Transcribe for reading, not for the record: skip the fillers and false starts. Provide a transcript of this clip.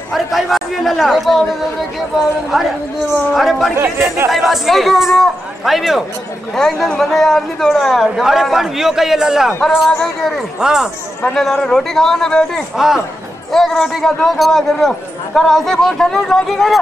अरे कई बात भी है लाला। अरे पण के कई बात भी है? कई भी हो? एक दिन मने यार नहीं दौड़ा यार। अरे पण वियो कई है लाला? अरे आ गई के री। हाँ। मने लारे रोटी खावा ने बैठी। हाँ। एक रोटी का दो खवा कर रहे हो। कर ऐसी बहुत ठंडी लागी करे।